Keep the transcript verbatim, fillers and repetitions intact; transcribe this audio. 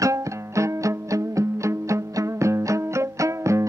(no speech)